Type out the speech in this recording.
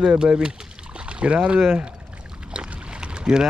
There, baby. Get out of there. Get